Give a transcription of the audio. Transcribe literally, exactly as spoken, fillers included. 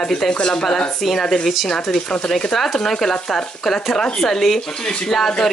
Abita in quella palazzina del vicinato di fronte a noi, che tra l'altro noi quella, quella terrazza lì la adoriamo.